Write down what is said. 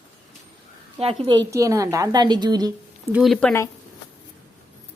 യാക്കി wait ചെയ്യണ കണ്ട. എന്താണ്ടി Julie, ജൂലിപ്പെണ്ണേ?